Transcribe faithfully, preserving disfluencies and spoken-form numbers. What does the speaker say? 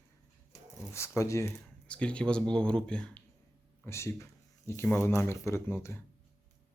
В складі скільки вас було в групі осіб, які мали намір перетнути?